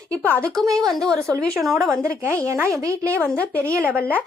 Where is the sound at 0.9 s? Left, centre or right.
Centre.